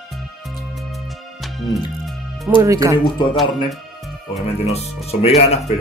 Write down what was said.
Muy rica. Tiene gusto a carne. Obviamente no son veganas, pero.